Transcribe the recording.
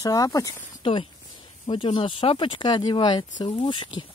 Шапочка, стой. Вот у нас шапочка одевается, ушки.